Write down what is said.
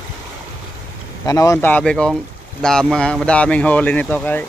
Tanawon tabi kung madaming huli nito kay.